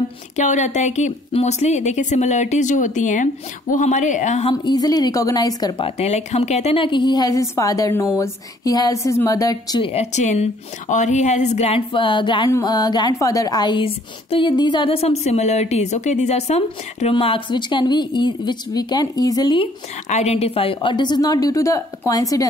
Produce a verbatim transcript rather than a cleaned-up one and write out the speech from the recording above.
क्या हो जाता है कि मोस्टली देखिए सिमिलरिटीज जो होती हैं वो हमारे हम इजीली रिकॉग्नाइज कर पाते हैं। लाइक like हम कहते हैं ना कि he has his father nose, he has his mother chin और he has his grand grand grandfather eyes. तो ये these are the some similarities, okay, these are some remarks which can be which we can easily identify और this is not due to the coincidence.